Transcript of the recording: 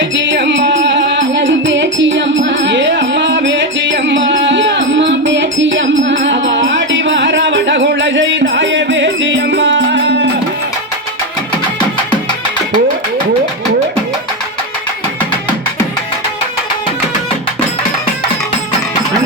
அம்மா. அழகு பேச்சி அம்மா. ஏ அம்மா பேச்சி அம்மா. இவ அம்மா பேச்சி அம்மா. ஆடி வார வடகுலசை தாய பேச்சி அம்மா.